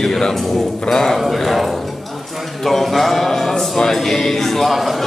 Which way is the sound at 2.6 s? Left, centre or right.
Centre.